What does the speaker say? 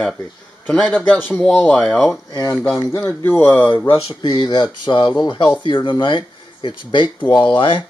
Happy. Tonight I've got some walleye out, and I'm going to do a recipe that's a little healthier tonight. It's baked walleye.